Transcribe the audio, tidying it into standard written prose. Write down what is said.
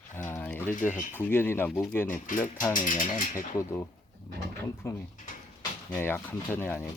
예를 들어서 부견이나 모견이 블랙타운이면은 백고도 뭐 성품이 약한 편이 아니고.